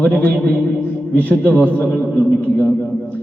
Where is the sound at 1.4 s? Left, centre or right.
Left.